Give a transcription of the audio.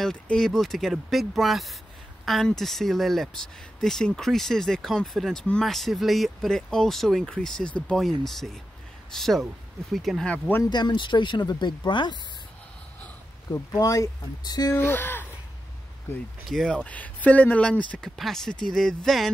Able to get a big breath and to seal their lips. This increases their confidence massively, but it also increases the buoyancy. So if we can have one demonstration of a big breath. Good boy, and two. Good girl. Filling the lungs to capacity there. Then